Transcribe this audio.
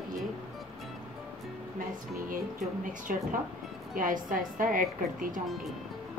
ये मैं इसमें ये जो मिक्सचर था ये आहिस्ता आहिस्ता ऐड करती जाऊंगी।